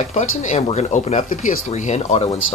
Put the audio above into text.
Button, and we're going to open up the PS3 HEN Auto Install.